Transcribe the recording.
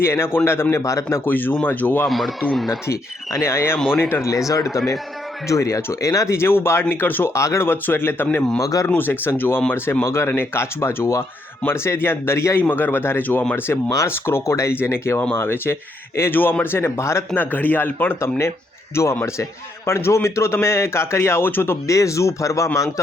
Anaconda તમને ભારતના કોઈ ઝૂમાં જોવા મળતું નથી. અને અહીંયા મોનિટર લેઝર્ડ તમે જોઈ રહ્યા છો. એનાથી જેવું બહાર નીકળશો, આગળ વધશો એટલે તમને મગરનું સેક્શન જોવા મળશે. મગર અને કાચબા જોવા મળશે. ત્યાં દરિયાઈ મગર વધારે જોવા મળશે. માર્સ ક્રોકોડાઇલ જેને કહેવામાં આવે છે એ જોવા મળશે અને ભારતના ઘડિયાળ પણ તમને જોવા મળશે. પણ જો મિત્રો, તમે કાંકરિયા આવો છો તો બે ઝૂ ફરવા માંગતા.